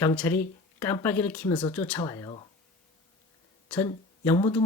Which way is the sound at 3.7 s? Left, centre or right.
Centre.